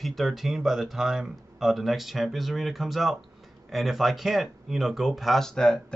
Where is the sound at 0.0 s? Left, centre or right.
Centre.